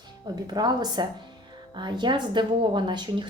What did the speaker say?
Обібралося. Я здивована, що ніхто.